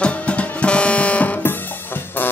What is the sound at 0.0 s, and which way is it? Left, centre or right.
Music, centre.